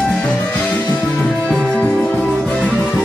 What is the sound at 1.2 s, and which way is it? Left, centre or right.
Music, centre.